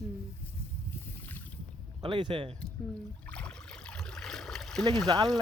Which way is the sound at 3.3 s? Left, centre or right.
Centre.